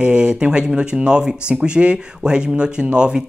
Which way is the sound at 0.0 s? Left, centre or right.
Right.